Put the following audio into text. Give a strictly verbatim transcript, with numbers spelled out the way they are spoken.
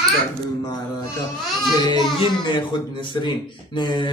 بالمعركة جايين ناخد نسرين.